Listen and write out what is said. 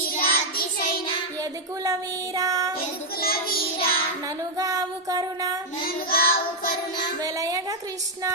యదుకుల వీరా, యదుకుల వీరా, ననుగావు కరుణ, ననుగావు కరుణ, వెలయగ Krishna.